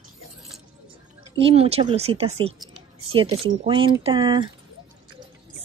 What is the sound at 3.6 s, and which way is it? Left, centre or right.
Speech, centre.